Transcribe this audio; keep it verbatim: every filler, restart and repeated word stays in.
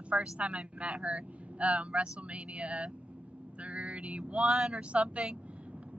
First time I met her, um, WrestleMania thirty-one or something.